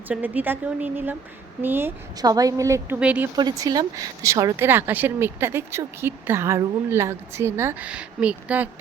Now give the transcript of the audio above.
জন্য দিদাকেও নিয়ে নিলাম, নিয়ে সবাই মিলে একটু বেরিয়ে পড়েছিলাম। তো শরতের আকাশের মেঘটা দেখছো কি দারুণ লাগছে না? মেঘটা।